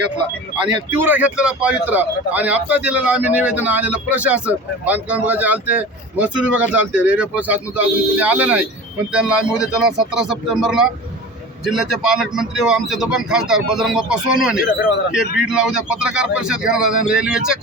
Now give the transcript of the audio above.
घेतला आणि या तीव्र घेतलेला पावित्रा आणि आता दिलेलं आम्ही निवेदन आलेलं प्रशासन बांधकाम विभागाचे आलते, महसूल विभागाचे आलते, रेल्वे प्रशासनाचं अजून कुणी आलं नाही. पण त्यांना आम्ही उद्या त्याला 17 सप्टेंबरला जिल्ह्याचे पालकमंत्री व आमचे दबंग खासदार बजरंग बाप्पा सोनवणे हे बीडला उद्या पत्रकार परिषद घेणार आहेत आणि रेल्वेच्या.